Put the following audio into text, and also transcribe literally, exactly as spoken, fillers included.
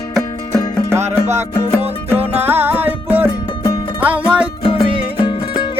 কারবা কুমন্ত্রণায় পড়ি আমায় তুমি।